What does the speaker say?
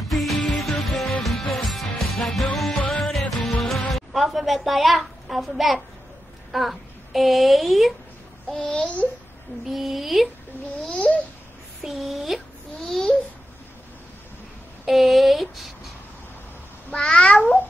Be the very best, like no one ever was. Alphabet tayo. Alphabet. A, A, B, B, C, C, H, Wow.